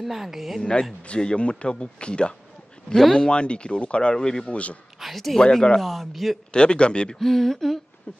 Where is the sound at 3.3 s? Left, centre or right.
Left.